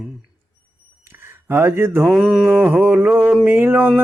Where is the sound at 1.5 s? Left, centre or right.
Right.